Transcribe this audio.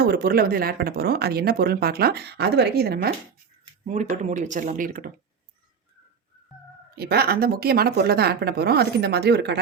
ஒரு பொருளை வந்து இதில் ஆட் பண்ண போகிறோம். அது என்ன பொருள்னு பார்க்கலாம். அது வரைக்கும் இதை நம்ம மூடி போட்டு மூடி வச்சிடலாம், அப்படி இருக்கட்டும். இப்போ அந்த முக்கியமான பொருளை தான் ஆட் பண்ண போகிறோம். அதுக்கு இந்த மாதிரி ஒரு கடாய்.